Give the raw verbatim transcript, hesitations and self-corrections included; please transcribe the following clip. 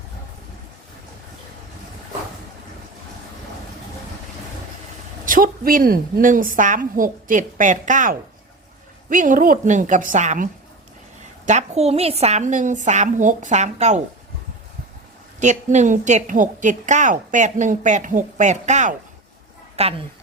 ชุดวินหนึ่งสามหกเจ็ดแปดเก้า วิ่งรูดหนึ่งกับสาม จับคู่มีสามหนึ่งสามหกสามเก้า เจ็ดหนึ่งเจ็ดหกเจ็ดเก้าแปดหนึ่งแปดหกแปดเก้า กัน